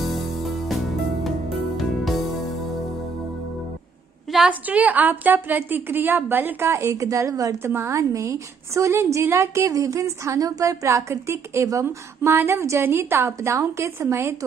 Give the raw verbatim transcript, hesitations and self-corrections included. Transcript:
राष्ट्रीय आपदा प्रतिक्रिया बल का एक दल वर्तमान में सोलन जिला के विभिन्न स्थानों पर प्राकृतिक एवं मानव जनित आपदाओं के समय।